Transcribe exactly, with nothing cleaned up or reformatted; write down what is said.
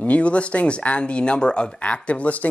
new listings and the number of active listings.